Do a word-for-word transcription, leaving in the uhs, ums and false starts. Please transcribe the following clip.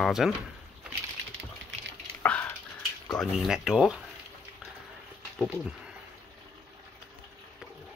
Garden. Got a new net door. Boom, boom.